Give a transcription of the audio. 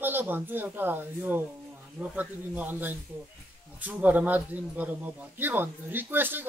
सबैलाई भन्छु, एउटा यो हाम्रो प्रतिबिम्ब अनलाइनको थ्रुबाट, माध्यमबाट म के भन्छु, रिक्वेस्टै।